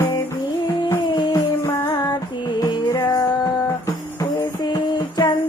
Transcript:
भीमा तीर. तुळशी.